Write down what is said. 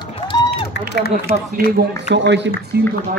Andere Verpflegung für euch im Zielbereich.